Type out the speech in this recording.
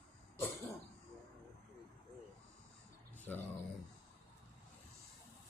Yeah, that's pretty cool. So.